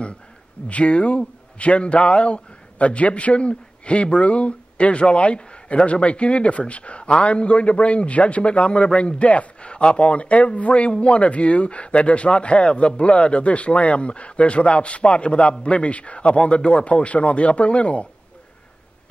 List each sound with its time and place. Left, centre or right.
0.7 s a man's voice: left